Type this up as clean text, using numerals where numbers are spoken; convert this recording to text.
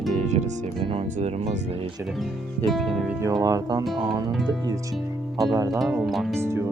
İlgili sevilen oyuncularımızla ilgili yepyeni videolardan anında ilk haberdar olmak istiyor.